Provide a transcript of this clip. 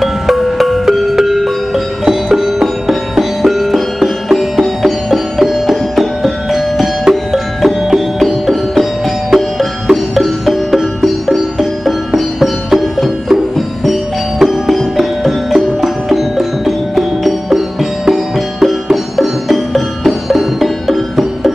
(no speech)